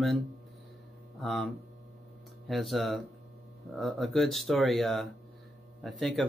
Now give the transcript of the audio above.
Has a good story. I think of